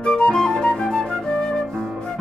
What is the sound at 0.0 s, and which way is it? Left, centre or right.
Flute, centre.